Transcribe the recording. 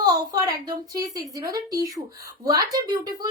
Offer একদম 360 tissue. What a beautiful.